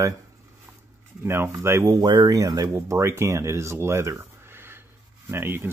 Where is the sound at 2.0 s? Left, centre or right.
Right.